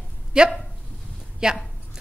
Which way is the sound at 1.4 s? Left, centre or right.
Centre.